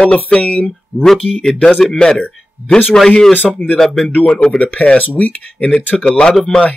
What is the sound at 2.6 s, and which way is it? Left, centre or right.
Speech, right.